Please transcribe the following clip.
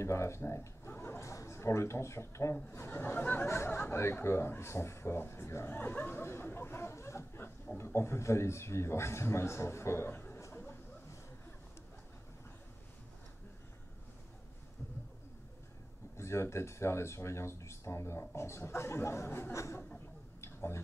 Par la FNAC. C'est pour le ton sur ton. D'accord, ils sont forts, ces gars. On peut pas les suivre, tellement ils sont forts. Vous irez peut-être faire la surveillance du stand en sortie, là.